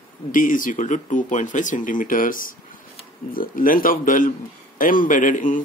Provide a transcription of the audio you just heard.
D is equal to 2.5 centimeters. The length of dwell embedded in